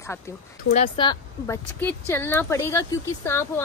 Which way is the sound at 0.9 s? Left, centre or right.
Centre.